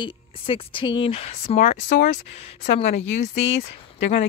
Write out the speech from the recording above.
816 Smart Source. So I'm going to use these. They're going to